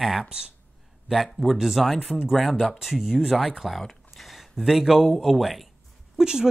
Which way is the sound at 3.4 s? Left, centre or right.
Centre.